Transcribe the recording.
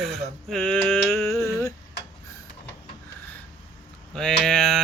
เออ แหม